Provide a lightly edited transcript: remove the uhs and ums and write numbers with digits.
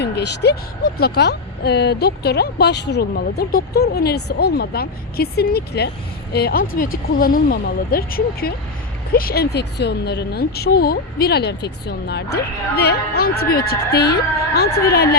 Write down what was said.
Geçti. Mutlaka doktora başvurulmalıdır. Doktor önerisi olmadan kesinlikle antibiyotik kullanılmamalıdır. Çünkü kış enfeksiyonlarının çoğu viral enfeksiyonlardır ve antibiyotik değil, antiviraller.